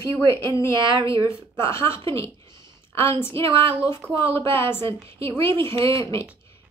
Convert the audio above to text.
If you were in the area of that happening. And, you know, I love koala bears and it really hurt me.